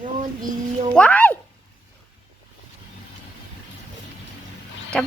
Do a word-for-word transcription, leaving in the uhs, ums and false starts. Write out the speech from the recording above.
โนเดียว ว้าย จะ